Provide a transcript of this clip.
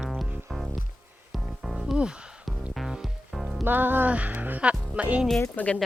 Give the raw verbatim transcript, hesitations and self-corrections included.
Uh, ma ha, mainit, maganda.